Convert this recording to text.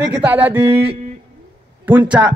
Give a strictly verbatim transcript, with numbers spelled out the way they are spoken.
Kita ada di puncak.